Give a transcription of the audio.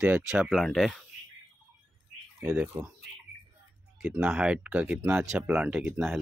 ही अच्छा प्लांट है। ये देखो कितना हाइट का कितना अच्छा प्लांट है, कितना हेल्थ।